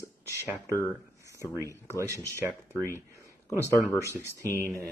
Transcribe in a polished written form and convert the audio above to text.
Chapter 3. Galatians chapter 3. I'm going to start in verse 16.